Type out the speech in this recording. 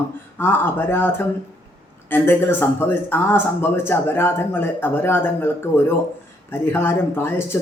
ആ അപരാധം എന്തെങ്കിലും സംഭവിച്ച അപരാധങ്ങൾക്ക് ഒരു പരിഹാരം പ്രായശ്ചിത്തം.